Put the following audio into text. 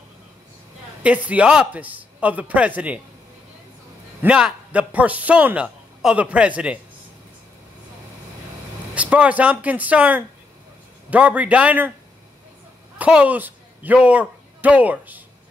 It's the office of the president, not the persona of the president. As far as I'm concerned, Darby Diner, close your doors.